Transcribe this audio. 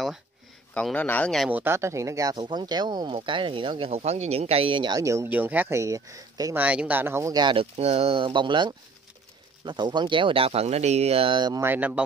Còn nó nở ngay mùa Tết thì nó ra thụ phấn chéo một cái thì nó ra thụ phấn với những cây ở vườn khác thì cái mai chúng ta nó không có ra được bông lớn. Nó thụ phấn chéo thì đa phần nó đi mai năm bông.